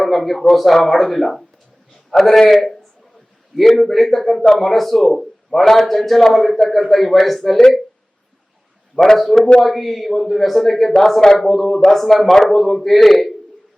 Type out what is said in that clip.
ನಮಗೆ ಪ್ರೋತ್ಸಾಹ ಮಾಡೋದಿಲ್ಲ. ಆದರೆ ಏನು ಬೆಳೀತಕ್ಕಂಥ ಮನಸ್ಸು ಬಹಳ ಚಂಚಲವಾಗಿರ್ತಕ್ಕಂಥ ಈ ವಯಸ್ಸಿನಲ್ಲಿ ಬಹಳ ಸುಲಭವಾಗಿ ಈ ಒಂದು ವ್ಯಸನಕ್ಕೆ ದಾಸರಾಗ್ಬೋದು, ದಾಸನಾಗಿ ಮಾಡ್ಬೋದು ಅಂತೇಳಿ.